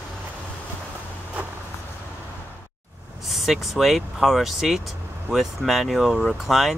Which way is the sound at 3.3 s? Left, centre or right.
Centre.